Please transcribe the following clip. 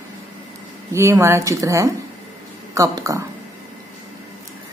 ये हमारा चित्र है कप का।